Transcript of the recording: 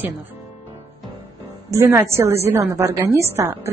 Длина тела зеленого органиста.